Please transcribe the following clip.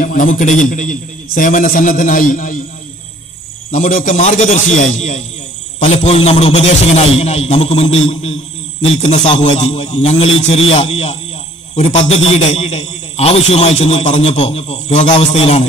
നമുക്കിടയിൽ സേവന സന്നദ്ധനായി, നമ്മുടെയൊക്കെ മാർഗദർശിയായി, പലപ്പോഴും നമ്മുടെ ഉപദേശകനായി നമുക്ക് മുൻപിൽ നിൽക്കുന്ന സാഹുഹാജി, ഞങ്ങൾ ഈ ചെറിയ ഒരു പദ്ധതിയുടെ ആവശ്യവുമായി ചെന്ന് പറഞ്ഞപ്പോ രോഗാവസ്ഥയിലാണ്.